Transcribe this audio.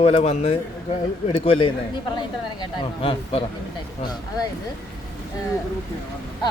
പോലെ വന്ന് എടുക്കുമല്ലേ ചെയ്യുന്നേ? നീ പറഞ്ഞ ഇത്ര നേരം കേട്ടായിരുന്നോ? ആ, പറ. അതായത്.